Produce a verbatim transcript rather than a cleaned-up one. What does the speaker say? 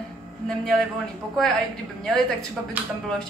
Neměli volný pokoj a i kdyby měli, tak třeba by to tam bylo ještě.